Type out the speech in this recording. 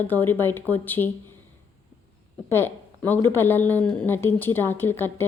గౌరీ బయటకు వచ్చి మొగుడు పెళ్ళాలను నటించి రాఖీలు కట్టారు.